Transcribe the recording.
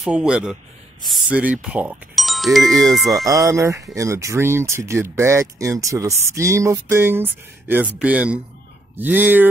Wetter City Park. It is an honor and a dream to get back into the scheme of things. It's been years.